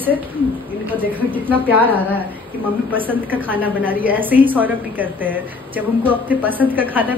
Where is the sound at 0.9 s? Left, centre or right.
Centre.